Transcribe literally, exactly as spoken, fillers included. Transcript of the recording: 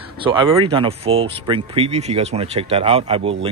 So I've already done a full spring preview. If you guys wanna check that out, I will link.